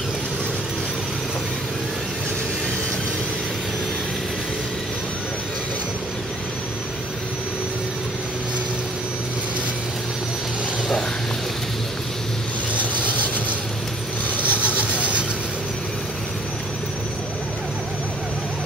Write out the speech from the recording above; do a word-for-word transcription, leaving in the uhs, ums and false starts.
(no speech)